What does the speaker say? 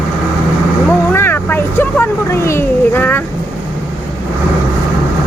มุ่งหน้าไปชุมพลบุรีนะ